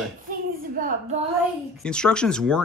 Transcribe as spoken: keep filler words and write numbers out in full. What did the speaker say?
Things about bikes. The instructions weren't